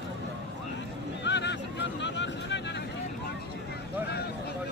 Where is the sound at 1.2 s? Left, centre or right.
Left.